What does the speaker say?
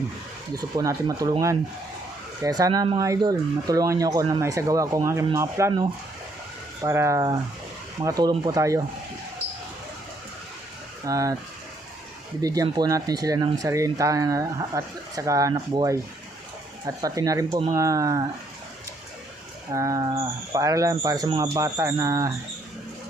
Gusto po natin matulungan. Kaya sana mga idol, matulungan niyo ako na maisagawa ko ang aking mga plano para makatulong po tayo. At bibigyan po natin sila ng sariling tahanan at saka hanap buhay. At pati na rin po mga paaralan para sa mga bata na.